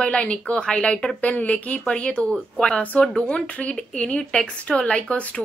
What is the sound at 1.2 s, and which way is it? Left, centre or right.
A woman's voice, left.